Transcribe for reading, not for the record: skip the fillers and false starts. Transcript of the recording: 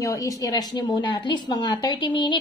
Nyo is i-rest nyo muna at least mga 30 minutes.